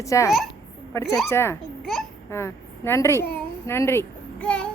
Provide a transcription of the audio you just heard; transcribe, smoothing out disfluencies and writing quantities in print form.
படிச்சாச்சா? ஆ, நன்றி நன்றி.